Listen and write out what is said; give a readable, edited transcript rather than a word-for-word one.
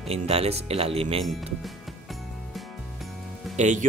en darles el alimento. Ello.